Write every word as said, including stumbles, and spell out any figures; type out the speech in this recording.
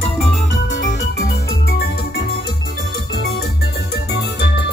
(no speech)